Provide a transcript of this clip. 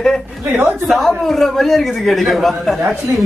சாப்பிடுற மாதிரியே இருக்குது. ஆக்சுவலி.